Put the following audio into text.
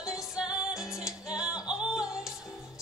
Inside until now, always.